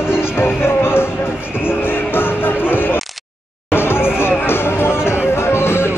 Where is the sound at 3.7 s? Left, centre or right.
Left.